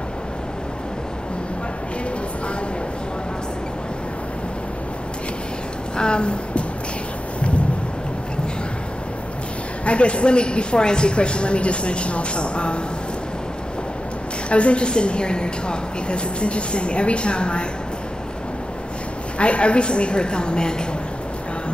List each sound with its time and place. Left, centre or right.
5.9 s a sound: left
7.3 s thunder: left
9.8 s a woman's voice: left
14.5 s a woman's voice: left
19.3 s a woman's voice: left